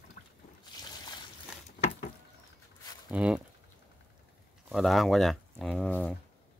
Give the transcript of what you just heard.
Ừ. Có đã không cả nhà? Ừ.